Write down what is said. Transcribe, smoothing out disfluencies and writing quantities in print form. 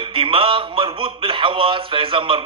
الدماغ مربوط بالحواس، فإذا مربوط.